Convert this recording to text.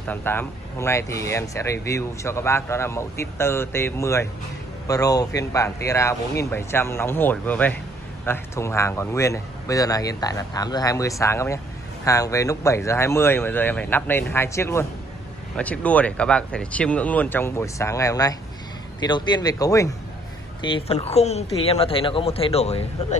88. Hôm nay thì em sẽ review cho các bác đó là mẫu Twitter T10 Pro phiên bản Tira 4700 nóng hổi vừa về. Đây, thùng hàng còn nguyên này. Bây giờ là hiện tại là 8:20 sáng các bác nhé. Hàng về lúc 7:20 mà giờ em phải nắp lên hai chiếc luôn. Nó chiếc đua để các bác có thể chiêm ngưỡng luôn trong buổi sáng ngày hôm nay. Thì đầu tiên về cấu hình thì phần khung thì em đã thấy nó có một thay đổi rất là